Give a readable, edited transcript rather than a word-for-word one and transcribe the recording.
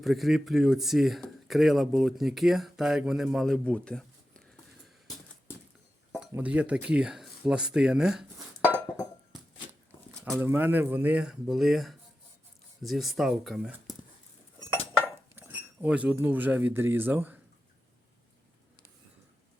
Прикріплюю ці крила болотники так, як вони мали бути. От є такі пластини, але в мене вони були зі вставками. Ось одну вже відрізав.